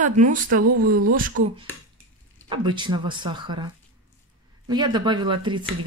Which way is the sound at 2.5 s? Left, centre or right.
Centre.